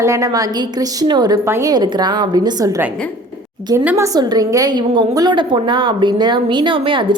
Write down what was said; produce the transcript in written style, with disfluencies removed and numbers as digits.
கல்யாணமாகி கிருஷ்ணன் ஒரு பையன் இருக்கிறான் அப்படின்னு சொல்கிறாங்க. என்னம்மா சொல்கிறீங்க, இவங்க உங்களோட பொண்ணா அப்படின்னு மீனாவுமே அதிர்ச்சி.